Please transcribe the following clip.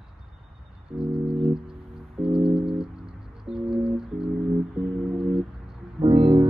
(no speech)